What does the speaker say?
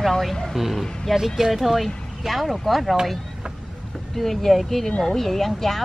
Rồi. Giờ đi chơi thôi, cháo rồi có rồi. Trưa về cái đi ngủ vậy ăn cháo.